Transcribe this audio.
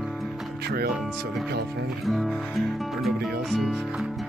A trail in Southern California where nobody else is.